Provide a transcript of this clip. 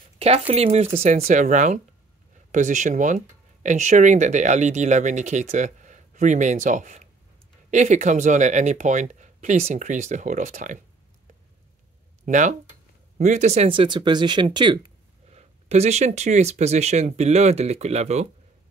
Carefully move the sensor around position 1, ensuring that the LED level indicator remains off. If it comes on at any point, please increase the holdoff time. Now, move the sensor to position 2. Position 2 is positioned below the liquid level.